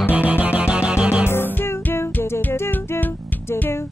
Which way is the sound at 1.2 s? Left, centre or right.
Left.